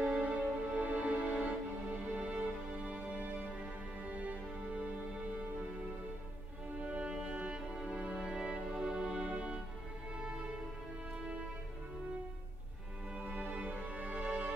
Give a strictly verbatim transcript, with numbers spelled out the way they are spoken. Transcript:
(no speech)